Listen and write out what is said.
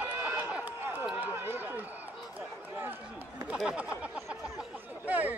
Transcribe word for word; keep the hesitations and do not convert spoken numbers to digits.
Hey.